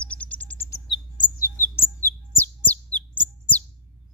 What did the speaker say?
(no speech)